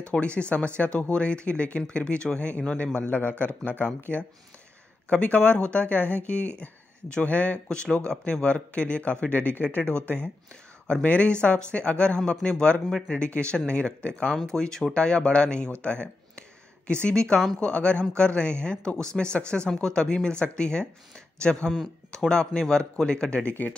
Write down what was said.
थोड़ी सी समस्या तो हो रही थी, लेकिन फिर भी जो है इन्होंने मन लगाकर अपना काम किया। कभी कभार होता क्या है कि जो है कुछ लोग अपने वर्क के लिए काफ़ी डेडिकेटेड होते हैं और मेरे हिसाब से अगर हम अपने वर्क में डेडिकेशन नहीं रखते, काम कोई छोटा या बड़ा नहीं होता है, किसी भी काम को अगर हम कर रहे हैं तो उसमें सक्सेस हमको तभी मिल सकती है जब हम थोड़ा अपने वर्क को लेकर डेडिकेट।